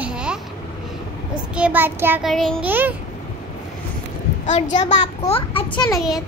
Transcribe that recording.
है। उसके बाद क्या करेंगे, और जब आपको अच्छा लगे।